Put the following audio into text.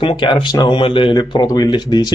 كيعرف شنو هما les produits اللي خديتي.